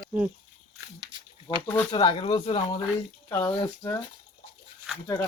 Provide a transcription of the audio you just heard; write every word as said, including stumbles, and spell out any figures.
হুম। গত বছর, আগের বছর আমাদের এই কাঁঠাল গাছটা দুটা।